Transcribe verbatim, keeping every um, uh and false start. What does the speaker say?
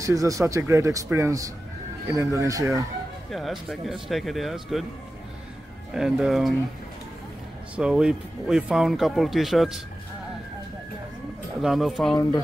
This is a, such a great experience in Indonesia. Yeah, let's take it. Let's take it. Yeah, it's good. And um, so we we found couple T-shirts. Rano found.